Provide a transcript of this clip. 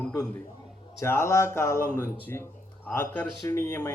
ఉంటుంది. చాలా కాలం నుంచి ఆకర్షణీయమైన.